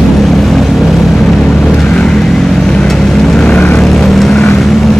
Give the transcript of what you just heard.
(no speech)